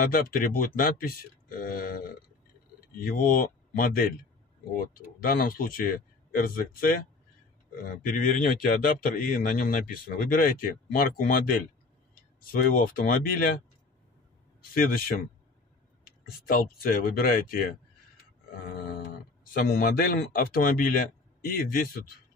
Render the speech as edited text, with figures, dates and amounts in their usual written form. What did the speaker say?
Адаптере будет надпись его модель. Вот. В данном случае RZC. Перевернете адаптер, и на нем написано. Выбираете марку, модель своего автомобиля. В следующем столбце выбираете саму модель автомобиля. И здесь вот.